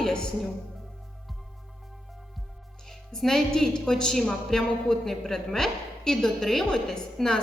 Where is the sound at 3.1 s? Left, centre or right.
Centre.